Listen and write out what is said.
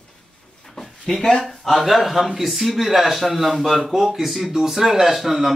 ठीक है, अगर हम किसी भी रैशनल नंबर को किसी दूसरे रैशनल नंबर